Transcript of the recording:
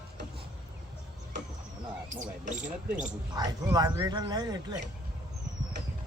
ના, હાથમાં વાઇબ્રેશન જ નહીં આપું. હાથમાં વાઇબ્રેટર નહીં ને એટલે.